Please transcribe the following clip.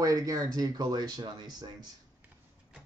Way to guarantee collation on these things.